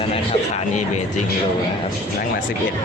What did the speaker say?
นะครับสถานีเบจิงลูนะครับนั่งมา 11